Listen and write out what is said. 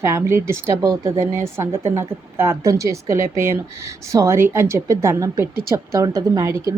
Family disturb అవుతుందనే సంగతి నాకు అర్థం చేసుకోలేకపోయాను, సారీ అని చెప్పి దండం పెట్టి చెప్తూ ఉంటుంది మ్యాడీకి.